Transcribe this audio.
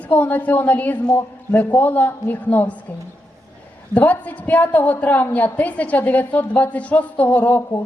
Націоналізму Микола Міхновський. 25 травня 1926 року.